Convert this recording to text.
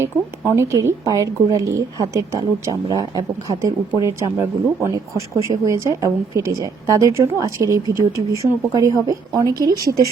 অনেকেরই পায়ের গোড়ালি, হাতের তালুর চামড়া এবং হাতের উপরের চামড়াগুলো অনেক খসখসে হয়ে যায় এবং ফেটে যায়। তাদের জন্য আজকের এই ভিডিওটি ভীষণ উপকারী হবে। অনেকেরই শীতের